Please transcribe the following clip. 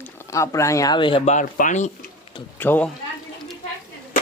આપણે અહીંયા આવે છે બહાર પાણી, તો જોવો.